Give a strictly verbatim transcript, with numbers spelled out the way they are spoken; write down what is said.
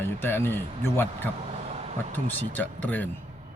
อยู่แต่อันนี้อยู่วัดครับ วัดทุ่งศรีเจริญ